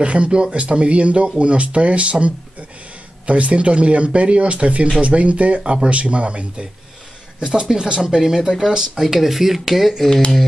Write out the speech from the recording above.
Ejemplo, está midiendo unos 300 miliamperios, 320 aproximadamente. Estas pinzas amperimétricas hay que decir que